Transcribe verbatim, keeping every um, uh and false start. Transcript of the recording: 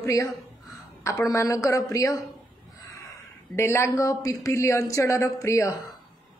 ପ୍ରିୟ, ଆପଣମାନଙ୍କର ପ୍ରିୟ, ଡେଲାଙ୍ଗ ପିପିଲି ଅଞ୍ଚଳର ପ୍ରିୟ।